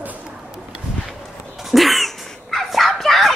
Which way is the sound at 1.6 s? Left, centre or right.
Centre.